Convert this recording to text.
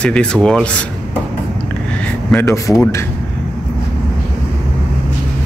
See these walls made of wood.